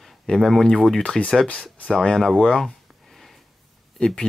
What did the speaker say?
Et même au niveau du triceps, ça n'a rien à voir. Et puis